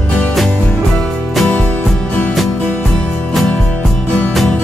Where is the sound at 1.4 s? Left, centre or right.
Left.